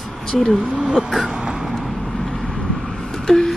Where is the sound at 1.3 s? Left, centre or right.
Right.